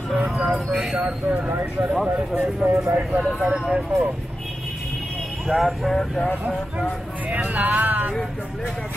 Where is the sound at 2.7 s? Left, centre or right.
Right.